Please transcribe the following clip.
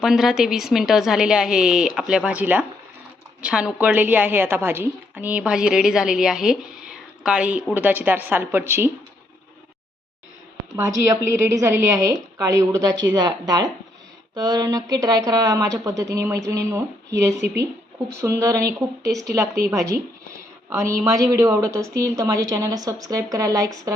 15 ते 20 मिनटं झालेले आहे आपल्या भाजीला. छान उकळलेली आहे आता भाजी आणि भाजी रेडी झालेली आहे. काळी उडदाची डाळ सालपटची भाजी आपली रेडी झालेली आहे, काळी उडदाची डाळ. तर नक्की ट्राय करा माझ्या पद्धतीने मैत्रिणींनो ही रेसिपी. खूप सुंदर आणि खूप टेस्टी लागते ही भाजी. आणि माझे व्हिडिओ आवडत असतील तर माझ्या चॅनलला सबस्क्राईब करा, लाईक्स करा.